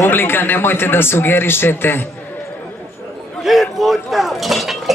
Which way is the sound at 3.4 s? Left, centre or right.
Centre.